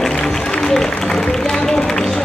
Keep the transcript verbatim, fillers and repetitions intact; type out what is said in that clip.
Grande, vediamo.